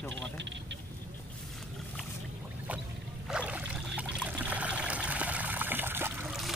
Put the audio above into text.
ចូលអត់ទេ?